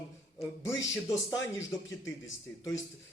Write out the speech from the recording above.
Ближче до 100, ніж до 50. Тобто.